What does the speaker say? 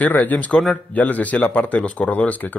Cierre de James Conner, ya les decía la parte de los corredores que creo.